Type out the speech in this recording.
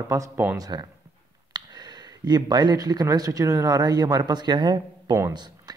पास Pond's है। ये bilaterally convex structure नजर आ रहा है, ये हमारे पास क्या है, पॉन्स।